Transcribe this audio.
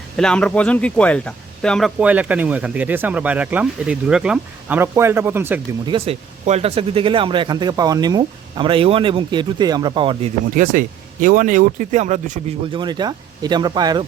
তাহলে আমরা প্রয়োজন কি কয়েলটা, তো আমরা কয়েল একটা নিবো এখান থেকে, ঠিক আছে। আমরা বাইরে রাখলাম, এটাকে দূরে রাখলাম। আমরা কয়েলটা প্রথম চেক দিব, ঠিক আছে। কয়েলটা চেক দিতে গেলে আমরা এখান থেকে পাওয়ার নিবো, আমরা A1 এবং A2-তে আমরা পাওয়ার দিয়ে দিব, ঠিক আছে। A1 A3-তে আমরা 220 ভোল্ট, যেমন এটা আমরা পাওয়ার।